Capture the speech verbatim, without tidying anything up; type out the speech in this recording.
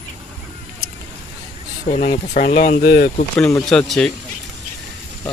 So நாங்கள் இப்போ ஃபைனலாக வந்து குக் பண்ணி முடிச்சாச்சு.